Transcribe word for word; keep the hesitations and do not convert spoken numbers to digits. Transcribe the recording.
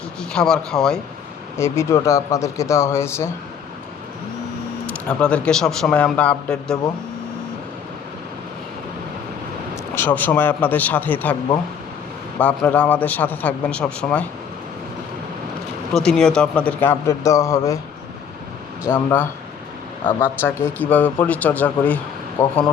কী কী খাবার খাওয়াই, এই ভিডিওটা আপনাদেরকে দেওয়া হয়েছে। আপনাদেরকে সব সময় আমরা আপডেট দেব, সব সময় আপনাদের সাথেই থাকব বা আপনারা আমাদের সাথে থাকবেন সব সময়। প্রতিনিয়ত আপনাদেরকে আপডেট দেওয়া হবে যে আমরা বাচ্চাকে কিভাবে পরিচর্যা করি, কখনো।